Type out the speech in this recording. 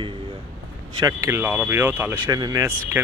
شكل العربيات علشان الناس كانت.